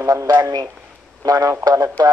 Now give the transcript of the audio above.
సంబంధాన్ని మనం.